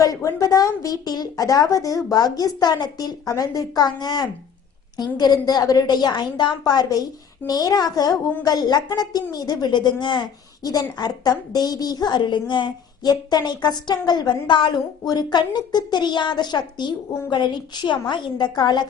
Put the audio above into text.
9ஆம் வீட்டில், அதாவது பாக்யஸ்தானத்தில் அமர்ந்திருக்காங்க. இங்கிருந்து அவருடைய 5ஆம் பார்வை நேராக உங்கள் லக்கணத்தின் மீது விழுதுங்க. இதன் அர்த்தம் தெய்வீக அருளுங்க. எத்தனை கஷ்டங்கள் வந்தாலும் ஒரு கண்ணுக்கு தெரியாத சக்தி உங்களை நிச்சயமா இந்த கால